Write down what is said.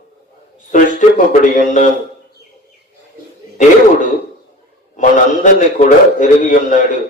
సృష్టింపబడి ఉన్నాము. దేవుడు మనందరినీ కూడా ఎరిగి ఉన్నాడు.